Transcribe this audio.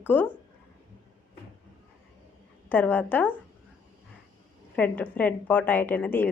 తర్వాత front part height అనేది ఈ.